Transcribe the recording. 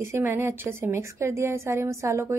इसे मैंने अच्छे से मिक्स कर दिया है सारे मसालों को।